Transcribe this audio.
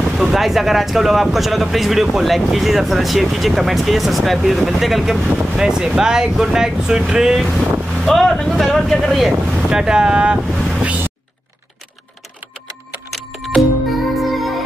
तो गाइस अगर आज का व्लॉग आपको अच्छा लगा तो प्लीज़ वीडियो को लाइक कीजिए, ज़्यादा से ज़्यादा शेयर कीजिए, कमेंट्स कीजिए, सब्सक्राइब कीजिए। तो मिलते हैं कल के नए से। Bye, good night, sweet dream. ओ नंगू पहलवान क्या कर रही है? टाटा।